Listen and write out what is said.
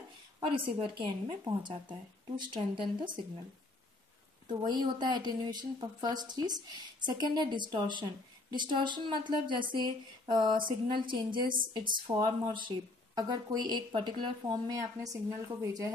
और रिसीवर के एंड में पहुंचाता है to strengthen the signal. तो वही होता है एटेन्यूएशन फर्स्ट चीज। सेकेंड है डिस्टॉर्शन। डिस्टॉर्शन मतलब जैसे signal changes its form और शेप। अगर कोई एक पर्टिकुलर फॉर्म में आपने सिग्नल को भेजा है।